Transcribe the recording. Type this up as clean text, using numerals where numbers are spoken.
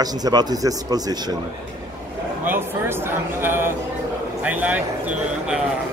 About this exposition. Well, first, I like the